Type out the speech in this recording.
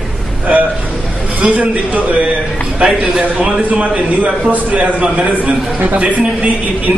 Chosen the title as Omalizumab, a new approach to asthma management. Definitely it